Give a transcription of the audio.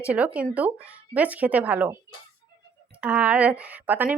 ছিল, কিন্তু বেশ খেতে ভালো। আর পাতানি।